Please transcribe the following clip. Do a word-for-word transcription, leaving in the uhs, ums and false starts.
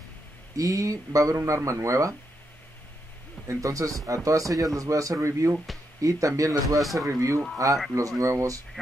Y va a haber un arma nueva. Entonces a todas ellas les voy a hacer review y también les voy a hacer review a los nuevos.